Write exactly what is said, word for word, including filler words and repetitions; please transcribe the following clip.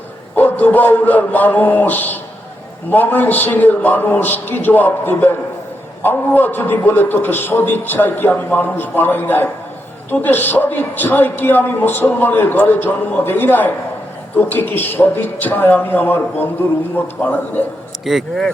ও দুবাউরার মানুষ, মমিন সিং এর মানুষ, কি জবাব দিবেন? আল্লাহ যদি বলে তোকে সদিচ্ছায় কি আমি মানুষ বানাই নাই, তোদের সদিচ্ছায় কি আমি মুসলমানের ঘরে জন্ম দেই নাই, তোকে কি সদিচ্ছায় আমি আমার বন্ধুর উম্মত বানাই নাই? ঠিক।